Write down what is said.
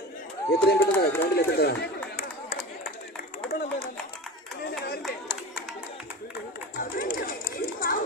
എത്രയും പെട്ടെന്ന് ഗ്രൗണ്ടിൽ എത്തേണ്ടതാണ്.